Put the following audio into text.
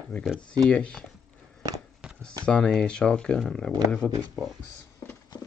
We got Ziyech, Sané, Schalke, and that was it for this box.